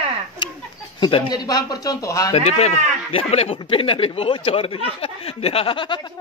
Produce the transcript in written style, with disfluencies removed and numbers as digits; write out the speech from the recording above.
Tadi jadi bahan percontohan. Tadi dia boleh bolpen dari bocor dia.